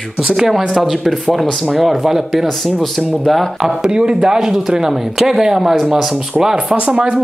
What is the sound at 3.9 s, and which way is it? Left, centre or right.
Speech, right.